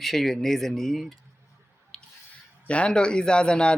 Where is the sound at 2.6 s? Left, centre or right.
Centre.